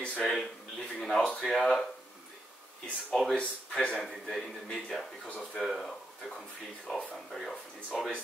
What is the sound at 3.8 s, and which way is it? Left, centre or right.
A man's voice, centre.